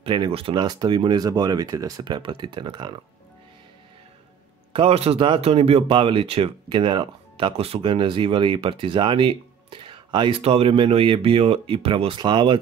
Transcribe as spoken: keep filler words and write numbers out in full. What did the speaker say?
Pre nego što nastavimo, ne zaboravite da se pretplatite na kanal. Kao što znate, on je bio Pavelićev general, tako su ga nazivali i partizani, a istovremeno je bio i pravoslavac.